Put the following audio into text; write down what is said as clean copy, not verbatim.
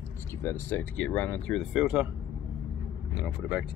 Just give that a sec to get running through the filter, and then I'll put it back.